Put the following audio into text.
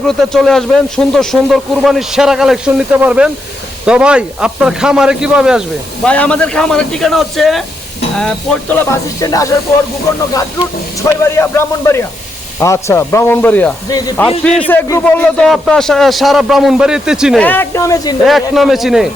এগ্রোতে চলে আসবেন, সুন্দর সুন্দর কুরবানির সেরা কালেকশন নিতে পারবেন। তো ভাই, আপনার খামারে কিভাবে আসবে? ভাই, আমাদের খামারের ঠিকানা হচ্ছে পৈতলা বাস স্ট্যান্ডে আসার পর গোকর্ণ ঘাট রুট, ছয়বাড়িয়া, ব্রাহ্মণবাড়িয়া। আচ্ছা, ব্রাহ্মণবাড়িয়া। জি। আর প্রিন্স এগ্রো বললে তো আপনার সারা ব্রাহ্মণবাড়িয়াতে চিনে। এক নামে চিনবে। এক নামে চিনে।